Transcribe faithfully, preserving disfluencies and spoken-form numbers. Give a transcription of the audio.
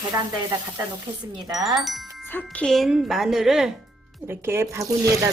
베란다에다 갖다 놓겠습니다. 삭힌 마늘을 이렇게 바구니에다.